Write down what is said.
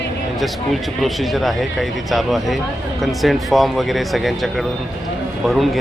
त्यांच्या स्कूलची प्रोसिजर आहे काही, ती चालू आहे. कन्सेंट फॉर्म वगैरे सगळ्यांच्याकडून भरून.